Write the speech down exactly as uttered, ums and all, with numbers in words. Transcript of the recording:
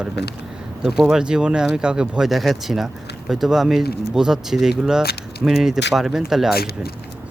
পারবেন। তো প্রবাস জীবনে আমি কাউকে ভয় দেখাচ্ছি না, হয়তোবা আমি বোঝাচ্ছি যে এগুলা মেনে নিতে পারবেন তাহলে আসবেন।